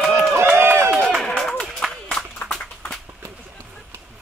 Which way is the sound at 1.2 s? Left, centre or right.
Centre.